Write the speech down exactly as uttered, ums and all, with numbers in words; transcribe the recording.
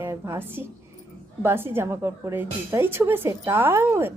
ভাসি বাসি জামা কাপড় পরে জুতাই ছুবে সেটাও।